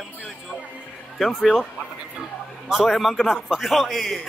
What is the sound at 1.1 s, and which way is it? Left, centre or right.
Speech, centre.